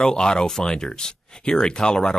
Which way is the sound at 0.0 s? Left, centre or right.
Left.